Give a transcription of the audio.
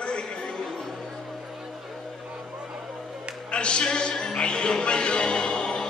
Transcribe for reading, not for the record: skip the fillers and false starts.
Ẹ ṣe ayọ̀mẹ́yọ̀.